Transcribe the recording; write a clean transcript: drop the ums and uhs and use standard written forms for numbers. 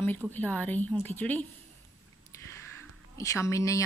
आमिर को खिला रही हूँ खिचड़ी। शामिर ने।